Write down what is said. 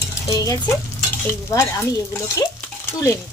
হয়ে গেছে। এইবার আমি এগুলোকে তুলে নেব।